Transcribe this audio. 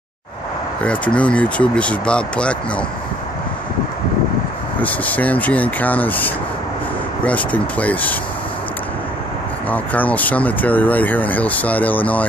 Good afternoon, YouTube. This is Bob Plachno. This is Sam Giancana's resting place. Mount Carmel Cemetery right here in Hillside, Illinois.